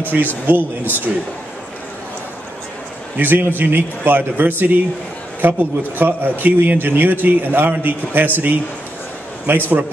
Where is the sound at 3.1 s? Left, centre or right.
Right.